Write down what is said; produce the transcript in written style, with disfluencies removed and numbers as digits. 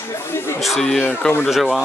Dus die komen er zo aan.